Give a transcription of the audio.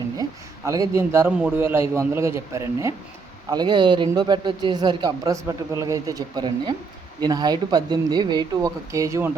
అలాగే దీని ధర 3500గా చెప్పారండి. అలాగే రెండో పెట్ట వచ్చేసరికి అబ్రాస్ పెట్ట పిల్లగా అయితే చెప్పారండి. దీని height 18, wait 1 KG ఉంటుంది.